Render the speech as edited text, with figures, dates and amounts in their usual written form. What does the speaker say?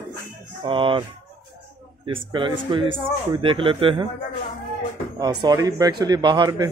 और इसको भी देख लेते हैं। सॉरी, मैं एक्चुअली बाहर में।